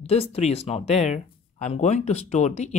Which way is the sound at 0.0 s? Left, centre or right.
Left.